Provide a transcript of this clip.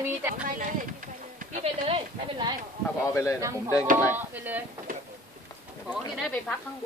มีแต่ไปเลย พี่ไปเลยไม่เป็นไร ถ้าพอไปเลยเดี๋ยวผมเดินกันไป ไปเลย ขอที่ได้ไปพักข้างบน